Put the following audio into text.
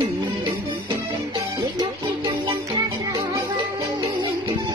លេខមកពីចាំយ៉ាងខ្លាស្រវឹង។